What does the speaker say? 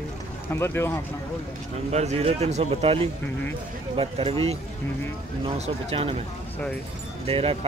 نمبر دیو ہاں اپنا۔ نمبر 0342 7220 995۔ صحیح۔ ڈیرہ۔